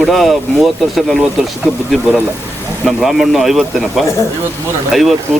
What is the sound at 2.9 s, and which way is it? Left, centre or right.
Speech, centre.